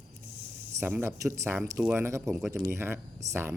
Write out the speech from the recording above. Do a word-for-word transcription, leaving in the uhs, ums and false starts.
สำหรับชุด สาม ตัวนะครับผมก็จะมีห้า สาม